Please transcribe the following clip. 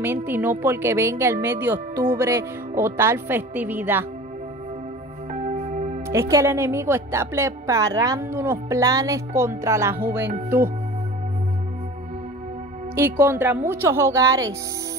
Y no porque venga el mes de octubre o tal festividad. Es que el enemigo está preparando unos planes contra la juventud y contra muchos hogares.